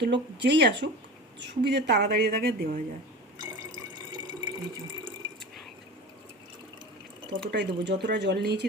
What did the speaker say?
লোক যেই আসুক সুবিধে তাড়াতাড়ি তাকে দেওয়া যায়। এই যে ততটাই দেবো, যতটা জল নিয়েছি।